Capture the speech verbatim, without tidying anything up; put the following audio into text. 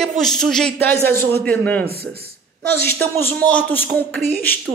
Vos sujeitais às ordenanças? Nós estamos mortos com Cristo.